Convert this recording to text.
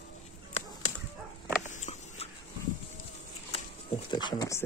Muhteşem.